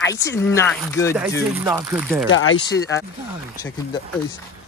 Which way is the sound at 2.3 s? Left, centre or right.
Left.